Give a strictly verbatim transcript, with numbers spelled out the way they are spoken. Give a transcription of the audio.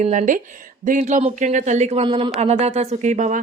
జరిగిందండి. దీంట్లో ముఖ్యంగా తల్లికి వందనం, అన్నదాత సుఖీభవ.